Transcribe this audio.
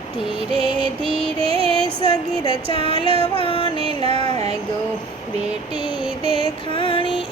ધીરે ધીરે સગીર ચાલવાને લાગ્યો, બેટી દેખાણી.